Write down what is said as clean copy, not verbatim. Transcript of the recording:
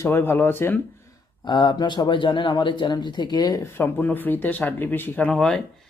সবাই ভালো আছেন। আপনারা সবাই জানেন আমার এই চ্যানেলটি থেকে সম্পূর্ণ ফ্রিতে ষাটলিপি শেখানো হয়।